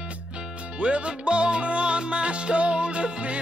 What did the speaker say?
With a boulder on my shoulder.